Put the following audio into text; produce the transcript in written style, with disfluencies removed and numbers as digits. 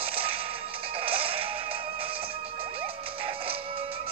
(no speech)